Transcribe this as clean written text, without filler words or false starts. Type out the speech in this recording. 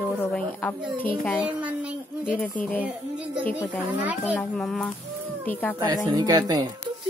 हो गई, अब ठीक है, धीरे धीरे ठीक हो जाएंगी। अन्नपूर्णा की मम्मा टीका कर रही हैं। नहीं कहते हैं।